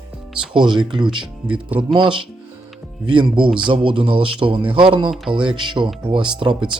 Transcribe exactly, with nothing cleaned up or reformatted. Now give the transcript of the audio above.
Схожий ключ від Продмаш. Він був з заводу налаштований гарно, але якщо у вас трапиться